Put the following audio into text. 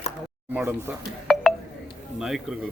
ಮಾಡೋಂಥ ನಾಯಕರುಗಳು.